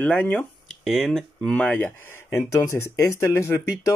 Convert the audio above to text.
Año en Maya. Entonces, este, les repito,